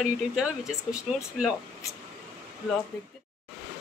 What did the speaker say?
YouTube channel which is Khushnoor's vlog। Vlog देखते।